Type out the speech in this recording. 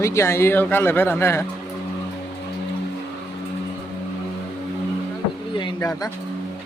ક્યાં એ કાલે ભેરા થાય. ઈંડા હતા.